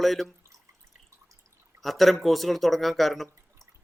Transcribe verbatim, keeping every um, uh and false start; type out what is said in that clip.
കോളേജിലും അത്തരം കോഴ്സുകൾ തുടങ്ങാൻ കാരണം.